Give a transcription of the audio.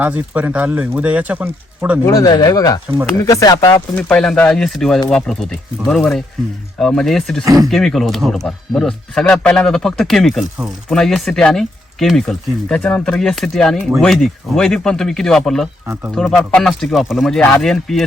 आज इथपर्यंत आलोय, उद्या याच्या पण पुढे पुढे जायचं आहे बघा. 100. तुम्ही कसं आहे, आता तुम्ही पहिल्यांदा एससीटी वापरत होते, बरोबर आहे? म्हणजे एससीटी सोबत केमिकल होतं थोडंफार, बरोबर? सगळ्यात पहिल्यांदा तर फक्त केमिकल, पुन्हा एससीटी आणि केमिकल, त्याच्यानंतर एससीटी आणि वैदिक. वैदिक पण तुम्ही किती वापरलं? आता थोडंफार 50% वापरलं, म्हणजे RNPH.